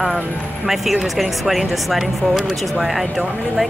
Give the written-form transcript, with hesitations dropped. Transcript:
My feet were just getting sweaty and just sliding forward, which is why I don't really like